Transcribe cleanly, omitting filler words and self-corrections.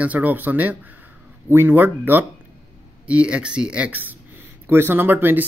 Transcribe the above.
এনচাৰটো option A, winword.exe। Question number 20।